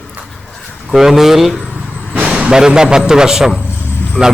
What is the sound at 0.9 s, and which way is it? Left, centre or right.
Speech, centre.